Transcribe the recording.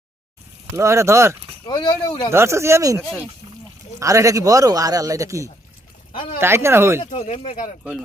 লো এটা ধর। ধরছিস ইয়ামিন? আর এটা কি বড়? আর আল্লাহ, এটা কি টাইট না হইল?